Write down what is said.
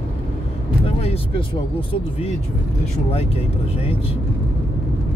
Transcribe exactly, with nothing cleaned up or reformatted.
Então é isso, pessoal. Gostou do vídeo? Deixa o like aí pra gente.